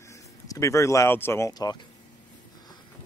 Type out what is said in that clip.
It's gonna be very loud, so I won't talk.